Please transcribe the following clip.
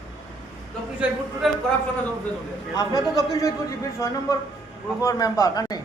দক্ষিণ সৈয়দপুর টোটাল করাপশনের উপরে চলে। আপনি তো দক্ষিণ সৈয়দপুর জিপির 6 নম্বর গ্রুপের মেম্বার না?